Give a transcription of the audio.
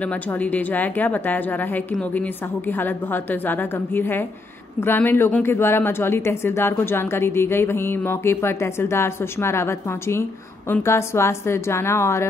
मझौली ले जाया गया। बताया जा रहा है कि मोगिनी साहू की हालत बहुत ज्यादा गंभीर है। ग्रामीण लोगों के द्वारा मझौली तहसीलदार को जानकारी दी गई। वहीं मौके पर तहसीलदार सुषमा रावत पहुंची, उनका स्वास्थ्य जाना और।